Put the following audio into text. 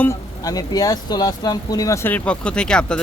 আমি পিয়াস চলে আসলাম পূর্ণিমা শাড়ির পক্ষ থেকে আপনাদের।